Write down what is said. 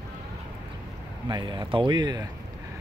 Này tối.